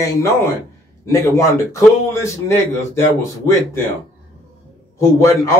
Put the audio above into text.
Ain't knowing. Nigga, one of the coolest niggas that was with them, who wasn't